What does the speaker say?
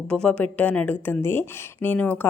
బువ్వ పెట్టు అని అడుగుతుంది. నేను.